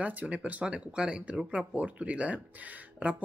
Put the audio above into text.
Unei persoane cu care ai întrerupt raporturile.